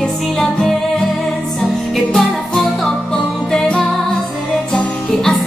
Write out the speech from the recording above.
Que si la prensa, que pa' la foto ponte más derecha, que hace.